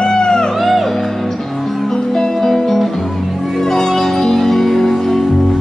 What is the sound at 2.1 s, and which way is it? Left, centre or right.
Music, centre.